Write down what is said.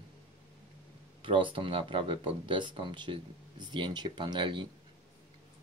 Prostą naprawę pod deską, czy zdjęcie paneli.